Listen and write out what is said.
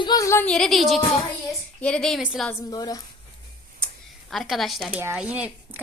Olmaz lan, yere değecekti. Yo, hayır. Yere değmesi lazım, doğru. Arkadaşlar ya yine.